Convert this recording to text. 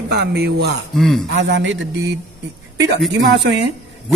ပမေဝအာဇာနေတတိပြီးတော့ဒီမှာဆိုရင်။